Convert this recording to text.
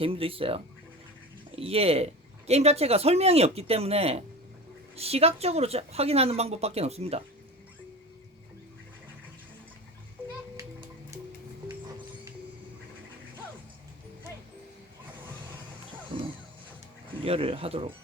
재미도 있어요. 이게 게임 자체가 설명이 없기 때문에 시각적으로 확인하는 방법밖에 없습니다. 자, 그러면 클리어를 하도록.